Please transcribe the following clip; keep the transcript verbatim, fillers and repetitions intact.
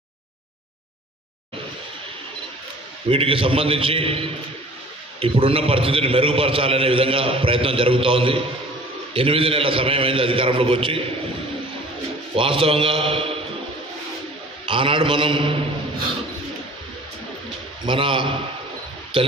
వీటికి సంబంధించి ఇప్పుడున్న పరిస్థితిని మెరుగుపరచాలనే విధంగా ప్రయత్నం జరుగుతూ ఉంది. ఎనిమిది నెలల సమయం అయింది అధికారంలోకి వచ్చి. వాస్తవంగా ఆనాడు మనం మన.